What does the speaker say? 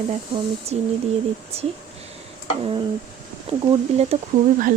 দেখো আমি চিনি দিয়ে দিচ্ছি। গুড় দিলে তো খুবই ভালো।